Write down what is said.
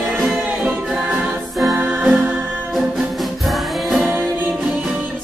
いたさ。帰り道。